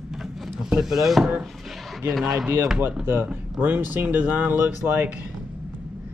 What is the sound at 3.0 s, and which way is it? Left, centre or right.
Speech, right.